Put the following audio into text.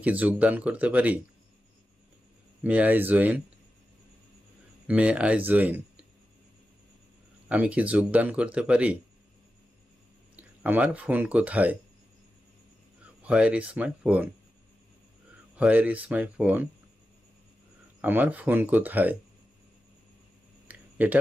কি যোগদান করতে পারি? May I join? May I join? আমি কি যোগদান করতে পারি? আমার ফোন কোথায়? Where is my phone? Where is my phone? আমার ফোন কোথায়? এটা।